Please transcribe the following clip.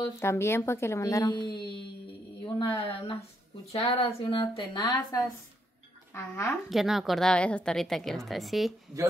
También porque le mandaron. Y unas cucharas y unas tenazas. Ajá. Yo no me acordaba de eso hasta ahorita que está así.